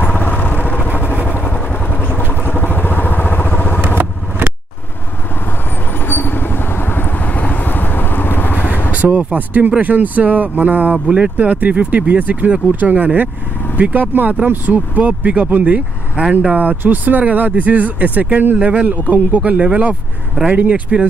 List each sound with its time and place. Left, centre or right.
0.0 s vehicle: left
2.4 s vehicle: left
6.0 s vehicle: left
7.3 s vehicle: left
8.9 s speech: right
11.1 s speech: centre
11.3 s speech: right